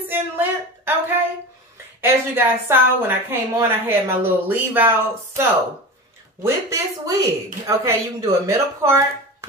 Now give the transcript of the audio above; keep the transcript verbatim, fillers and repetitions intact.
In length, okay? As you guys saw, when I came on, I had my little leave out. So with this wig, okay, you can do a middle part.